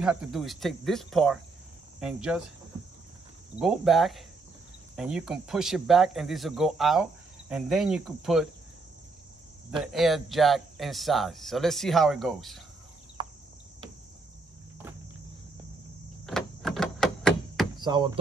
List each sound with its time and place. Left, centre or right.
0.0 s speech: centre
3.5 s speech: centre
9.7 s speech: centre
13.2 s a sound: centre
16.3 s a sound: centre
17.7 s speech: centre